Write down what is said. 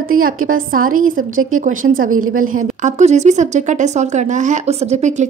ही आपके पास सारे ही सब्जेक्ट के क्वेश्चंस अवेलेबल हैं। आपको जिस भी सब्जेक्ट का टेस्ट सॉल्व करना है उस सब्जेक्ट पे क्लिक।